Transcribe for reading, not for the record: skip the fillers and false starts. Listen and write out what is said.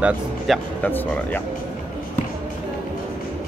That's what I, yeah.